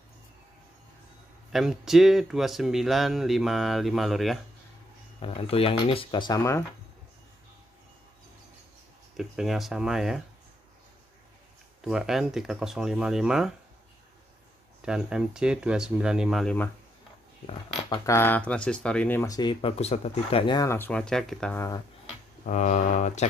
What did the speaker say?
MJ2955 lur ya. Nah, untuk yang ini sudah sama, tipenya sama ya, 2N3055 dan MJ2955. Nah, apakah transistor ini masih bagus atau tidaknya, langsung aja kita cek.